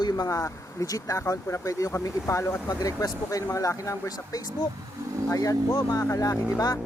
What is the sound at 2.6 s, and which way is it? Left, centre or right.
Speech, left.